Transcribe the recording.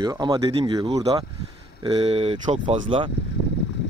Ama dediğim gibi burada çok fazla.